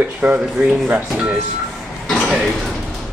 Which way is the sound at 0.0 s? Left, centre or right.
Right.